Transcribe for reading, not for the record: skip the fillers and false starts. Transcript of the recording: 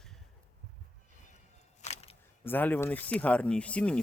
Взагалі вони всі гарні, всі мені.